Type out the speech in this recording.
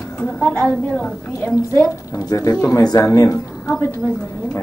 Ini kan LB, lobby, MZ. MZ itu mezanin. Apa itu mezanin?